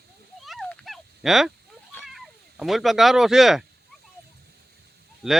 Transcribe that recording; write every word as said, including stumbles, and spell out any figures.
હે, આ મોલ પર ગારો છે. લે.